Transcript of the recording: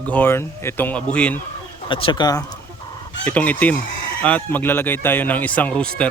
Horn, itong abuhin, at saka itong itim. At maglalagay tayo ng isang rooster.